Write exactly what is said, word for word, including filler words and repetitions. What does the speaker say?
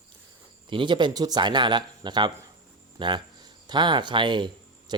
ทีนี้จะเป็นชุดสายหน้าแล้วนะครับ นะถ้าใครจะ